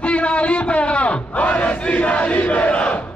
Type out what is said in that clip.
Palestina liberă! Palestina liberă!